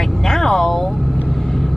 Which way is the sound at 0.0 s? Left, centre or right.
Centre.